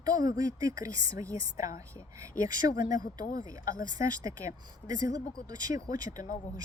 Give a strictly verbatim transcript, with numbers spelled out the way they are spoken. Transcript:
Готові ви йти крізь свої страхи? І якщо ви не готові, але все ж таки десь глибоко душі хочете нового.